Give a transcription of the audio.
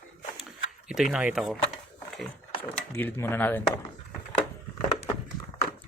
Ito yung nakita ko. Okay. So, gilid muna natin to.